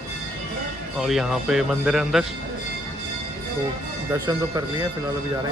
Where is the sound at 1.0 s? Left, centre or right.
Centre.